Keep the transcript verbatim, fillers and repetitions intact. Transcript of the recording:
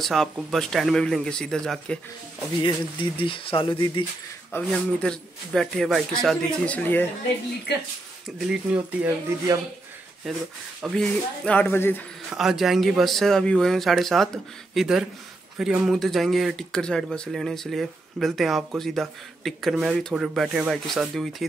आपको bus stand में भी लेंगे सीधा जाके। अभी ये दीदी सालू दीदी, अभी हम इधर बैठे हैं भाई की शादी थी इसलिए डिलीट नहीं होती है दीदी। अब अभी आठ बजे आ जाएंगी बस, अभी हुए हैं साढ़े सात इधर, फिर हम उधर जाएंगे टिक्कर साइड बस लेने, इसलिए मिलते हैं आपको सीधा टिक्कर में। अभी थोड़े बैठे हैं, भाई की शादी हुई थी।